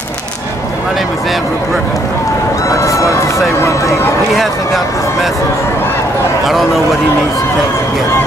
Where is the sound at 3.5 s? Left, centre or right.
Left.